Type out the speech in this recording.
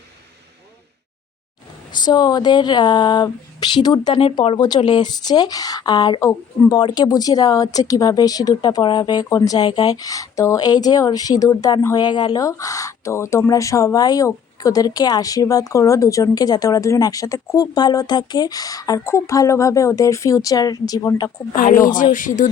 So ওদের সিঁদুরদানের পর্ব চলে এসছে, আর ও বরকে বুঝিয়ে দেওয়া হচ্ছে কিভাবে সিঁদুরটা পরাবে কোন জায়গায়। তো এই যে ওর সিঁদুরদান হয়ে গেল। তো তোমরা সবাই ওদেরকে আশীর্বাদ করো দুজনকে, যাতে ওরা দুজন একসাথে খুব ভালো থাকে আর খুব ভালোভাবে ওদের ফিউচার জীবনটা খুব ভালো হয়। এই যে ও সিঁদুর।